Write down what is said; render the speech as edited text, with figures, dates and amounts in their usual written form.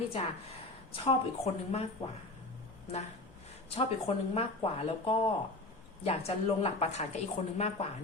ที่จะ ชอบอีกคนนึงมากกว่า นะ ชอบอีกคนนึงมากกว่า แล้วก็อยากจะลงหลักปักฐานกับอีกคนนึงมากกว่า